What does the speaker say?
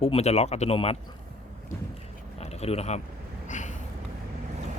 ปุ๊บมันจะล็อกอัตโนมัติ เดี๋ยวค่อยดูนะครับ